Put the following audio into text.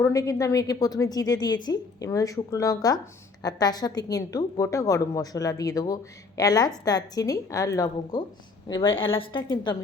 ফোড়নে কিন্তু আমি একে প্রথমে জিরে দিয়েছি, এর মধ্যে শুকনো লঙ্কা আর তার সাথে কিন্তু গোটা গরম মশলা দিয়ে দেবো, এলাচ, দারচিনি আর লবঙ্গ। এবার এলাচটা কিন্তু আমি